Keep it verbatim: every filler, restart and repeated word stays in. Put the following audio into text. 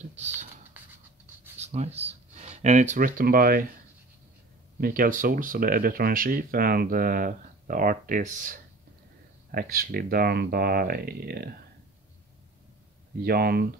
It's, it's nice. And it's written by Mikael Sol, so the editor-in-chief, and uh, the art is actually done by uh, Jan.